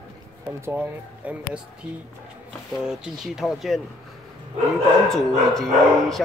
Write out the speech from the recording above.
换装 MST 的进气套件、羽管组以及。